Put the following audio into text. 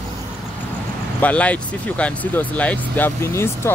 But lights, if you can see those lights, they have been installed.